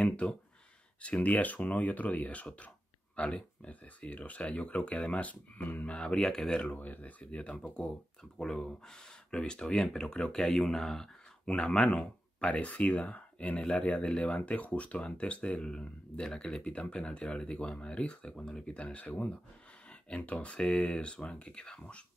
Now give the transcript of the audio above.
Si un día es uno y otro día es otro, ¿vale? Es decir, o sea, yo creo que además habría que verlo, es decir, yo tampoco lo he visto bien, pero creo que hay una mano parecida en el área del Levante justo antes de la que le pitan penalti al Atlético de Madrid, de cuando le pitan el segundo. Entonces, bueno, ¿en qué quedamos?